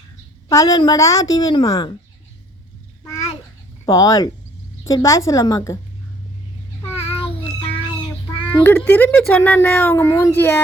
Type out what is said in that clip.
பால் வேணுமாடா, tea வேணுமா? பால். சரி, பாய் சொல்லு அம்மாக்கு. இங்கிட்டு திரும்பி சொன்னானே உங்க மூஞ்சிய.